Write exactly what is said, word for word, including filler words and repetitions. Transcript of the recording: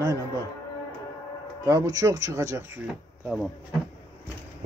Aynen bak. Daha bu çok çıkacak suyu. Tamam.